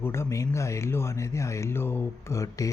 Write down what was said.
కూడా మెయిన్గా ఎల్లో అనేది ఆ ఎల్లో టేస్ట్.